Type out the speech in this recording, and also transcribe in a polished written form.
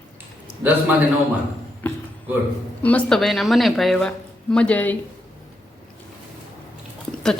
10માંથી 9 mark. Good. મસ્ત બન્યા, મને ભાઈ એવા મજા આવી. તો.